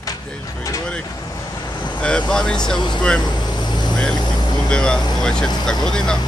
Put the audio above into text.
Željko Jurek. Bavim se uzgojem velikih bundeva, ovo je četvrta godina.